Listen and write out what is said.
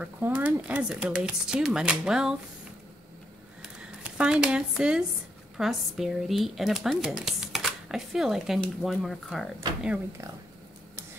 Capricorn as it relates to money, wealth, finances, prosperity, and abundance. I feel like I need one more card. There we go.